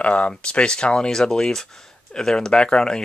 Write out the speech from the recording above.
space colonies, I believe, there in the background, and you